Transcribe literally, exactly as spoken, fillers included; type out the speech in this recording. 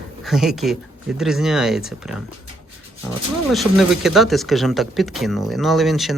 Який відрізняється прям. От. Ну, але щоб не викидати, скажімо так, підкинули. Ну, але він ще